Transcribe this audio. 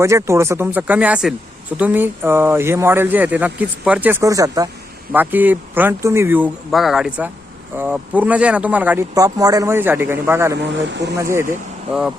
Budget थोडंसं तुमचं कमी असेल, सो तुम्ही हे मॉडेल जे आहे ते नक्कीच परचेस करू शकता. बाकी फ्रंट तुम्ही व्ह्यू बघा गाडीचा. पूर्ण जे आहे ना तुम्हाला गाडी टॉप मॉडेलमध्ये या ठिकाणी बघायला मिळून जाईल. पूर्ण जे आहे ते.